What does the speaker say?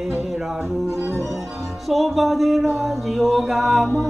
らぬ。そばでラジオが。